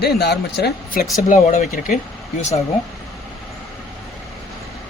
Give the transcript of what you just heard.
இந்த ஆர்மேச்சரை ஃப்ளெக்சிபிளாக ஓட வைக்கிறதுக்கு யூஸ் ஆகும்.